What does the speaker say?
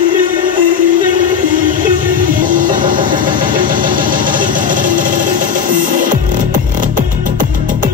(no speech)